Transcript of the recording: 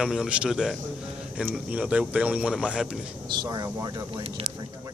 Family understood that, and they only wanted my happiness. Sorry I walked up late, Jeffrey.